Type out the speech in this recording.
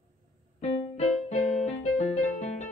(no speech)